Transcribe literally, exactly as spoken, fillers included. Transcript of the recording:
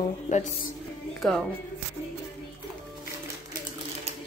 Let's go.